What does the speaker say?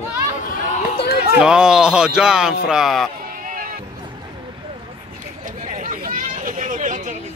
No, Gianfra!